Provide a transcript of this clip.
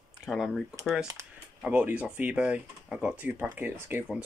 Carolina Reaper crisp. I bought these off eBay. I got two packets, gave one to